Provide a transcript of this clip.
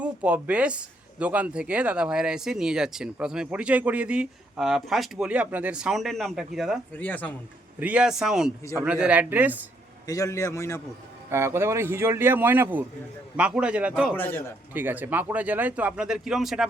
Pop base দোকান থেকে দাদা ভাইরা এসে নিয়ে যাচ্ছেন। প্রথমে পরিচয় করিয়ে দিই। ফার্স্ট বলি, আপনাদের সাউন্ডের নামটা কি দাদা? রিয়া সাউন্ড। রিয়া সাউন্ড। আপনাদের অ্যাড্রেস? হিজলডিয়া ময়নাপুর। কোথায় বলেন? হিজলডিয়া ময়নাপুর, বাঁকুড়া জেলা তো? বাঁকুড়া জেলা। ঠিক আছে, বাঁকুড়া জেলায়। তো আপনাদের কিরম সেট?